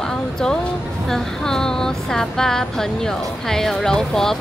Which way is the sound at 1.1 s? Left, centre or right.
Centre.